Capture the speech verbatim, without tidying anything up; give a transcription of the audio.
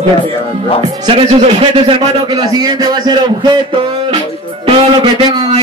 Saquen sus objetos, hermano, que lo siguiente va a ser objetos. Todo lo que tengan ahí.